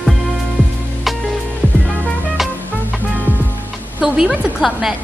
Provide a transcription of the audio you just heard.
So we went to Club Med.